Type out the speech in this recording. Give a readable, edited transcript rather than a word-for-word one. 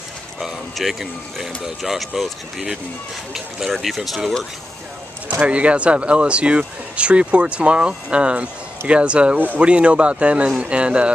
Jake and Josh both competed and let our defense do the work. All right, you guys have LSU Shreveport tomorrow. You guys, what do you know about them, and